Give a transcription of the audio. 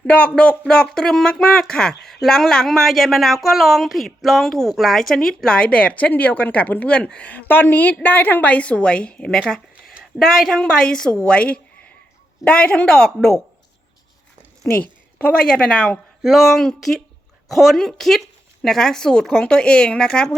ดอกดกดอกตรึมมากๆค่ะ หลังๆมายายมะนาวก็ลองผิดลองถูกหลายชนิดหลายแบบเช่นเดียวกันค่ะเพื่อนๆ ตอนนี้ได้ทั้งใบสวยเห็นไหมคะ ได้ทั้งใบสวย ได้ทั้งดอกดก นี่ เพราะว่ายายมะนาวลองคิดค้นคิดนะคะ สูตรของตัวเองนะคะ